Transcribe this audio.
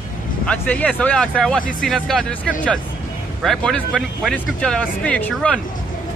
And say yes, so we asked her what is sin as according to the scriptures. Right? But when the scriptures speak, she run.